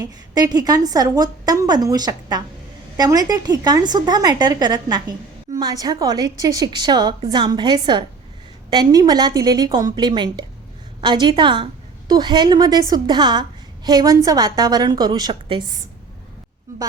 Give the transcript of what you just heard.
ते ठिकाण सर्वोत्तम बनवू शकता. त्यामुळे ते ठिकाणसुद्धा मॅटर करत नाही. माझ्या कॉलेजचे शिक्षक जांभळे सर, त्यांनी मला दिलेली कॉम्प्लिमेंट, "अजिता, तू हेलमध्ये सुद्धा हेवनचं वातावरण करू शकतेस."